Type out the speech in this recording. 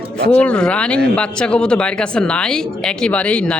Full running বাচ্চা কবুতর বাইরের কাছে নাই, একেবারেই নাই।